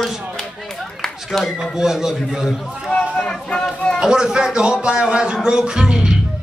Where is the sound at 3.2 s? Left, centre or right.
Centre.